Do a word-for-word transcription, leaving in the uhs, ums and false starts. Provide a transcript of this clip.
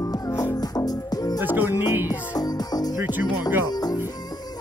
Let's go knees. Three, two, one, go.